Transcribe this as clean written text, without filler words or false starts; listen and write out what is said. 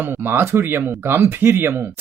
మాధుర్యము, గాంభీర్యము.